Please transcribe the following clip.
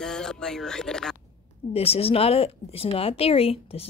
This is not a theory. This